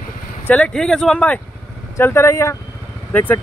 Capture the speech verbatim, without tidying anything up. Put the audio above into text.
चलिए ठीक है शुभम भाई, चलते रहिए। देख सकते।